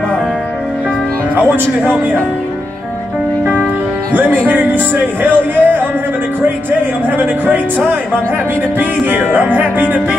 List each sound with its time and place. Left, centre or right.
4.5 s speech: right
7.2 s speech: right
8.7 s speech: right